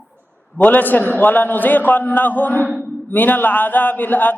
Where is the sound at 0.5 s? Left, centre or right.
Left.